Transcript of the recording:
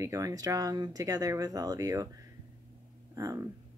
Going strong together with all of you.